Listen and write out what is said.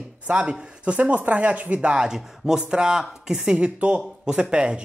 Sabe? Se você mostrar reatividade, mostrar que se irritou, você perde.